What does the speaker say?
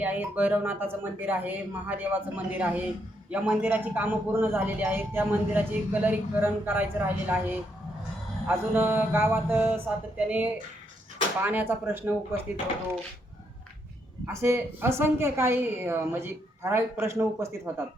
आहेत. भैरवनाथाचं मंदिर आहे, महादेवाचं मंदिर आहे. या मंदिराची कामं पूर्ण झालेली आहेत. त्या मंदिराचे कलरीकरण करायचं राहिलेलं आहे. अजून गावात सातत्याने पाण्याचा प्रश्न उपस्थित होतो. असे असंख्य काही म्हणजे ठराविक प्रश्न उपस्थित होतात.